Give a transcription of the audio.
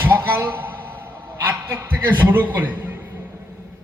সকাল 8টার থেকে শুরু করে।